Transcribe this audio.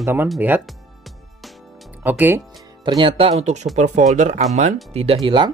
Teman-teman lihat. Oke, ternyata untuk super folder aman, tidak hilang.